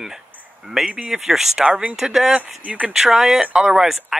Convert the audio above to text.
Maybe if you're starving to death, you could try it. Otherwise, I